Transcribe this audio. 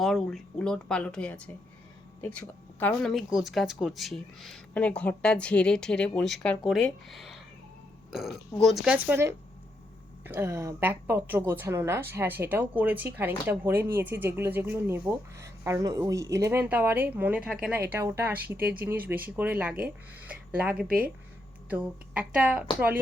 ঘর উলট পালট হয়ে আছে দেখছো, কারণ আমি গোছগাছ করছি, মানে ঘরটা ঝেড়ে ঠেড়ে পরিষ্কার করে গোছগাছ মানে ব্যাগপত্র গোছানো না, হ্যাঁ সেটাও করেছি, খানিকটা ভরে নিয়েছি যেগুলো যেগুলো নেব, কারণ ওই 11th আওয়ারে মনে থাকে না এটা ওটা, আর শীতের জিনিস বেশি করে লাগবে। তো একটা ট্রলি।